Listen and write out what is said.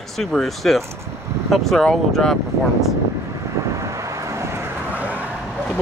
Subarus too. Helps their all-wheel drive performance. Good.